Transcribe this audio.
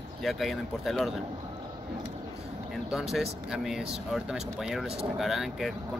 Ya que ahí no importa el orden. Entonces, ahorita mis compañeros les explicarán en qué